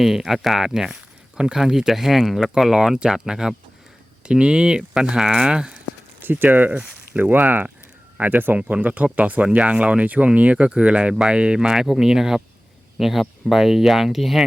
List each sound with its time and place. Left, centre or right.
0.0 s speech: centre
6.2 s speech: right
7.2 s speech: right; by 14.4 s centre